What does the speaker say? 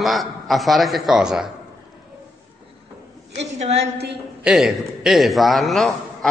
A fare che cosa? Davanti. E vanno.